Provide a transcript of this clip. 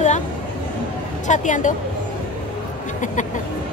Chateando.